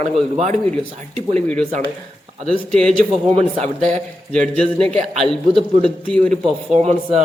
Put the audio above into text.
ഒരുപാട് വീഡിയോസ്, അടിപൊളി വീഡിയോസാണ്. അത് സ്റ്റേജ് പെർഫോമൻസ്, അവിടുത്തെ ജഡ്ജസിനെയൊക്കെ അത്ഭുതപ്പെടുത്തിയ ഒരു പെർഫോമൻസ്.